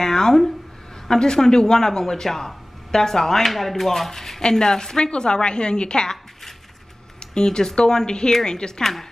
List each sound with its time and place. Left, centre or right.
0.0 s a sound: centre
1.0 s a woman's voice: left
7.2 s a woman's voice: left